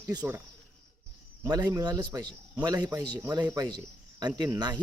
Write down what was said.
ती सोडा. मला हे मिळालंच पाहिजे, मला हे पाहिजे, मला हे पाहिजे आणि ते नाही.